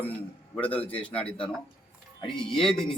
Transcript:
విడుదల చేసినాడు ఇతను. అది ఏది?